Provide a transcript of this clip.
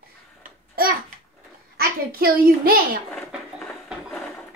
Ugh, I can kill you now.